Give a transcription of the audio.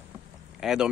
Edo.